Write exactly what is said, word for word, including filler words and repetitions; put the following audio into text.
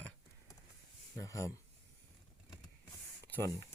นะครับ ส่วน